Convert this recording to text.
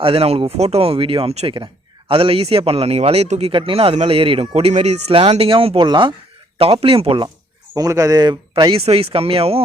அது நான் உங்களுக்கு ஃபோட்டோ வீடியோ அமுச்சு வைக்கிறேன். அதில் ஈஸியாக பண்ணலாம். நீங்கள் வலையை தூக்கி கட்டினீங்கன்னா அது மேலே ஏறிடும். கொடி மாதிரி ஸ்லாண்டிங்காகவும் போடலாம், டாப்லேயும் போடலாம். உங்களுக்கு அது ப்ரைஸ் வைஸ் கம்மியாகவும்.